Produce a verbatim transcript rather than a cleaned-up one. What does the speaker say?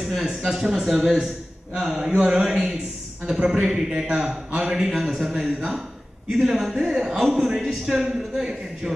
Business, customer service, your earnings, அந்த proprietary data already நாங்கள் சொன்னது தான். இதில் வந்து how to ரெஜிஸ்டர்ன்றதை I can show.